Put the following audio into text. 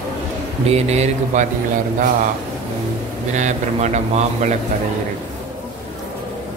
அப்படியே நேருக்கு பார்த்தீங்களா இருந்தால் விநாயகர் பெருமாண்ட மாம்பழ கதை இருக்குது.